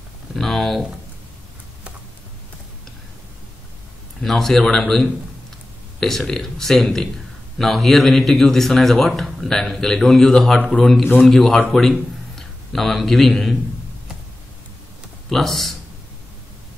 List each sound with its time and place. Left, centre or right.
0.4 s speech: centre
4.2 s speech: centre
10.6 s a man's voice: centre
11.1 s a man's voice: centre
15.2 s speech: centre